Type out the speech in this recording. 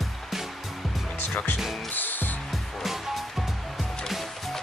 Instructions for opening.